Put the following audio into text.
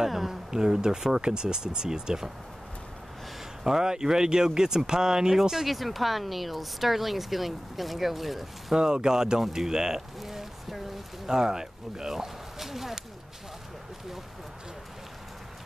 Them. Their fur consistency is different. All right, you ready to go get some pine needles? Let's go get some pine needles. Sterling's gonna go with us. Oh God, don't do that. Yeah, Sterling's gonna. All right, we'll go. We'll have in my pocket if you'll.